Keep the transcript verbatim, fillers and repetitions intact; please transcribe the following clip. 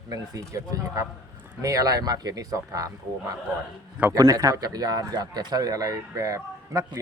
หนึ่งสี่เจ็ดสี่ ครับ มีอะไรมาเขตนี้สอบถามโทรมาก่อน ขอบคุณนะครับ อยากจะเช่าจักรยานอยากจะใช้อะไรแบบนักเรียน